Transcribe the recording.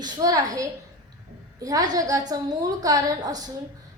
ईश्वर आहे. ह्या जगाचं मूळ कारण असून.